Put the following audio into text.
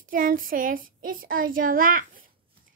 Says it's a giraffe.